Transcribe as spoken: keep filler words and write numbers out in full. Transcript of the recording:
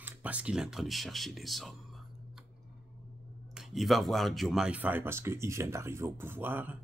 Parce qu'il est en train de chercher des hommes. Il va voir Diomaye Faye parce qu'il vient d'arriver au pouvoir.